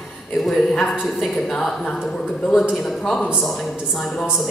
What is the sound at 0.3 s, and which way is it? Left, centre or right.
A woman's voice, centre.